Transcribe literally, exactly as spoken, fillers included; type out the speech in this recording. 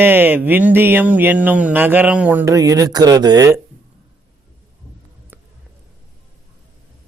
விந்தியம் என்னும் நகரம் ஒன்று இருக்கிறது.